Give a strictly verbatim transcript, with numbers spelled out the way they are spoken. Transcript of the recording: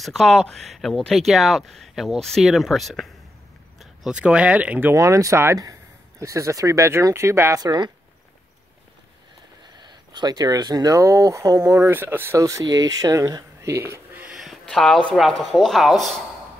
A call and we'll take you out and we'll see it in person. Let's go ahead and go on inside. This is a three bedroom, two bathroom. Looks like there is no homeowners association fee. Tile throughout the whole house.